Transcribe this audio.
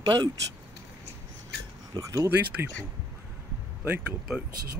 Boat. Look at all these people. They've got boats as